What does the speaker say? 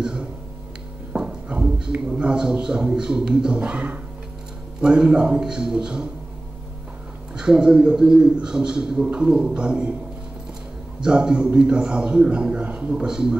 छ, आफ्नै किसिमको नाचहरू छ, आफ्नै किसिमको गीतहरू छ, पहिरन आफ्नै किसिमको छ। त्यस कारण चाहिँ यो अति नै संस्कृतिको ठुलो धनी जाति हो। दुईटा थाहा छ, एउटा हामी सुदूरपश्चिममा।